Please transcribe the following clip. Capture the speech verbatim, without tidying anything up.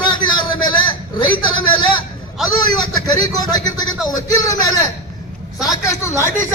ಹೋರಾಟಗಾರರ ಮೇಲೆ, ರೈತರ ಮೇಲೆ, ಅದು ಇವತ್ತು ಕರಿಕೋಟ್ ಹಾಕಿರ್ತಕ್ಕಂಥ ವಕೀಲರ ಮೇಲೆ ಸಾಕಷ್ಟು ಲಾಠಿ.